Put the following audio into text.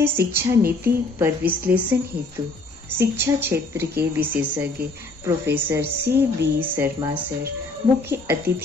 शिक्षा नीति पर विश्लेषण हेतु शिक्षा क्षेत्र के विशेषज्ञ professor CB Sharma sir मुख्य अतिथि।